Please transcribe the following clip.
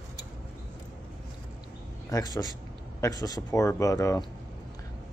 Extra support, but.